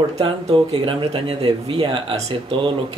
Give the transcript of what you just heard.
Por tanto, que Gran Bretaña debía hacer todo lo que